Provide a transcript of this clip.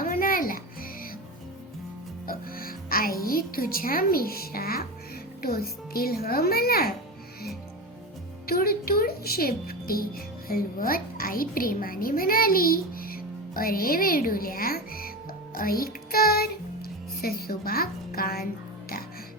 म्हणाला, "आई, तुझ्या मिशा टोचतील ह मला." तुडतुड शेपटी हलवत आई प्रेमाने म्हणाली, "अरे वेडुल्या, ऐक तर." ससोबा कान.